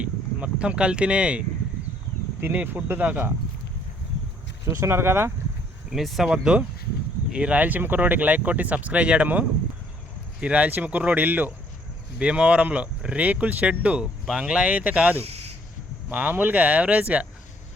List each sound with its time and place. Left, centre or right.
0.0 s speech: right
2.4 s speech: right
4.8 s speech: right
5.9 s speech: centre; by 11.5 s right
12.2 s speech: centre